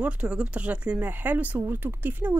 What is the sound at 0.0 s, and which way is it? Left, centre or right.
Speech, centre.